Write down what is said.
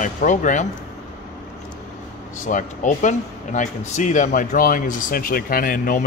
My program, select open, and I can see that my drawing is essentially kind of in no